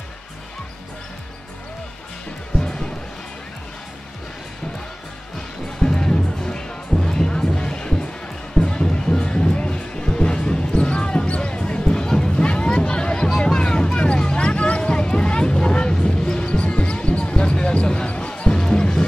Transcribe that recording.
इधर से इधर चलना है।